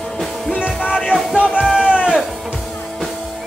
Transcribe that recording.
Le mani October!